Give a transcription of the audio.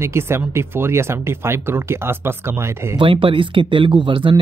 कि 74 या 75 करोड़ के आसपास कमाए थे। वहीं पर इसके तेलुगु वर्जन ने